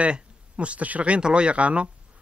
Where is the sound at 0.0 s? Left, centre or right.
Right.